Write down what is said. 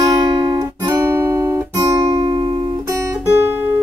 (no speech)